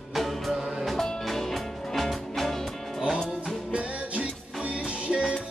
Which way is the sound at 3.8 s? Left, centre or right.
Right.